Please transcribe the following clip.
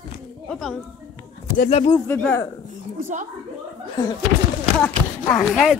Oh, pardon. Il y a de la bouffe, mais pas. Où ça? Arrête.